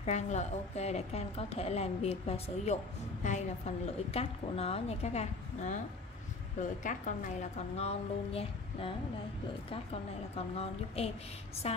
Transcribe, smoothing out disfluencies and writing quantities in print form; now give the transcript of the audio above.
Răng lợi ok để các anh có thể làm việc và sử dụng. Đây là phần lưỡi cắt của nó nha các anh. Đó. Lưỡi cắt con này là còn ngon luôn nha. Đó, đây, lưỡi cắt con này là còn ngon giúp em. Size.